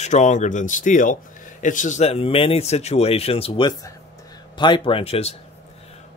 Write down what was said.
Stronger than steel. It's just that in many situations with pipe wrenches,